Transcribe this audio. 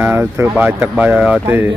ធ្វើបាយទឹកបាយឲ្យទេ។